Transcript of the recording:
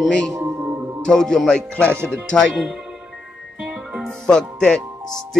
Me. Told you I'm like Clash of the Titan. Fuck that.